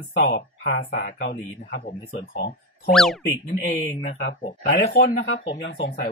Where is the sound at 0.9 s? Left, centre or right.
Left.